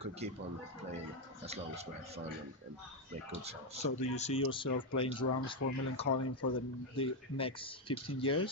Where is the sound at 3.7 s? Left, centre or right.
Centre.